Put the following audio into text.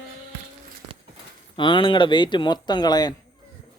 ആണുങ്ങളുടെ വെയിറ്റ് മൊത്തം കളയാൻ.